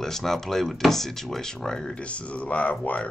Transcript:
Let's not play with this situation right here. This is a live wire.